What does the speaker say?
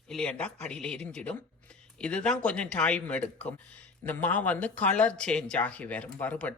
இல்லையாண்டா அடியில் எரிஞ்சிடும். இதுதான் கொஞ்சம் டைம் எடுக்கும். இந்த மா வந்து கலர் சேஞ்ச் ஆகி வரும். வறுபட்டு.